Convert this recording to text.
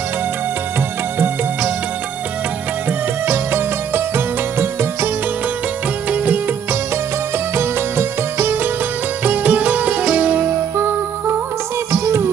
आँखों से।